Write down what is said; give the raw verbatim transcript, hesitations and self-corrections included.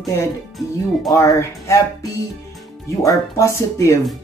You are happy, you are positive.